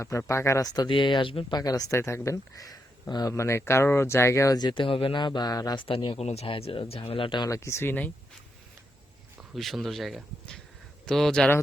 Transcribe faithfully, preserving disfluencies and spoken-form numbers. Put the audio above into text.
আপনার পাকা রাস্তা দিয়ে আসবেন, পাকা রাস্তায় থাকবেন। মানে কারোর জায়গায় যেতে হবে না বা রাস্তা নিয়ে কোনো ঝামেলা টামেলা কিছুই নাই। খুবই সুন্দর জায়গা। তো যারা।